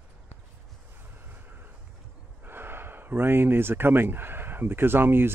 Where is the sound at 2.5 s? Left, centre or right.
Right.